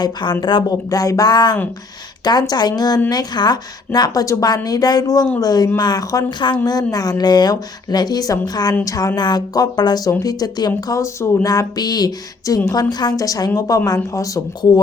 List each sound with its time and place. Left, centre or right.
0.0 s speech: left
0.7 s speech: left
1.3 s a woman's voice: left
6.4 s speech: left
6.7 s a woman's voice: left